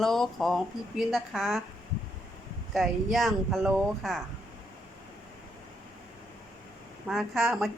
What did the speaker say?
โล้ของพี่ปิ๊นนะคะ ไก่ย่างพะโล้ค่ะ มาค่ะมา